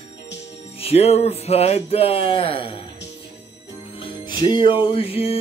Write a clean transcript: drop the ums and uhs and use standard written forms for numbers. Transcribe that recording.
Sheriff like that. C-O-U.